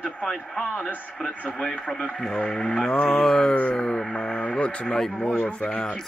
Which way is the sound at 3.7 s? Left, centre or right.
Left.